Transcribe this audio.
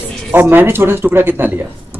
और मैंने छोटा सा टुकड़ा कितना लिया?